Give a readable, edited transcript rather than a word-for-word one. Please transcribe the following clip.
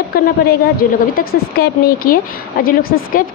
करना पड़ेगा जो लोग अभी तक सब्सक्राइब नहीं किए, और जो लोग सब्सक्राइब।